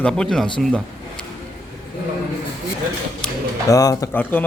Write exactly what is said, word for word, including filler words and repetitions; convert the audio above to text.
나쁘진 않습니다. 야, 다 깔끔한.